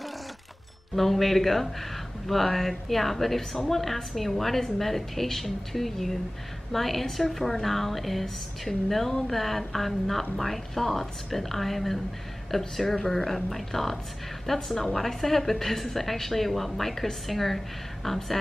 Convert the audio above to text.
Long way to go. But yeah, but if someone asks me what is meditation to you, my answer for now is to know that I'm not my thoughts, but I am an observer of my thoughts. That's not what I said, but this is actually what Michael Singer said.